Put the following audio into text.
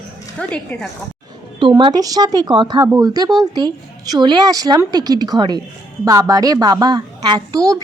তো দেখতে থাকো। তোমাদের সাথে কথা বলতে বলতে চলে আসলাম টিকিট ঘরে। বাবারে বাবা, এত।